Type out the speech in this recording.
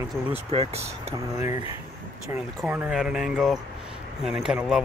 With the loose bricks coming in there, turning the corner at an angle, and then kind of level.